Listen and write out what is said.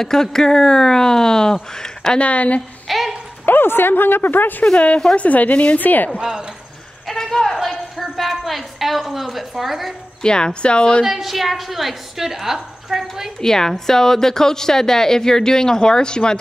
Good girl. And then, oh, Sam hung up a brush for the horses. I didn't even see it. Wow. And I got like her back legs out a little bit farther. Yeah, so. So then she actually like stood up correctly. Yeah, so the coach said that if you're doing a horse, you want